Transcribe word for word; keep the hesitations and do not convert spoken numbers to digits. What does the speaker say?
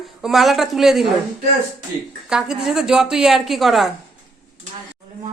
ও মালাটা তুলে দিল। ফ্যান্টাস্টিক। কাকিদের সাথে যতই আর কি করা।